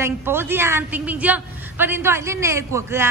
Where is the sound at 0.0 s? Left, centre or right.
Centre.